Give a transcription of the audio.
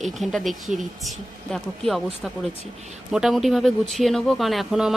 এইখানটা দেখিয়ে দিচ্ছি, দেখো কি অবস্থা করেছি। মোটামুটিভাবে গুছিয়ে নেবো, কারণ এখনও আমার।